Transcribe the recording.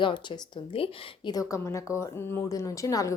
వచ్చేస్తుంది. ఇది ఒక మనకు 3 నుంచి 4.